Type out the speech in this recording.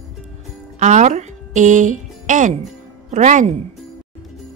R-A-N, ran.